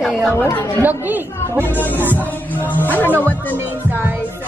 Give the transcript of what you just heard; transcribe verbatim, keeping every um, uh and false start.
Lagi. I don't know what the name, guys.